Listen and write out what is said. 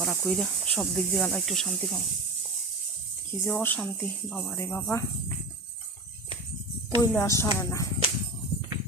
কইরা সব দিক দিয়ে একটু শান্তি পাবো। কি যে অশান্তি, বাবা রে বাবা, কইলে আর সারে না।